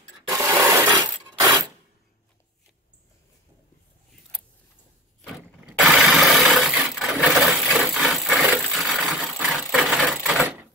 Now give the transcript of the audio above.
(no speech)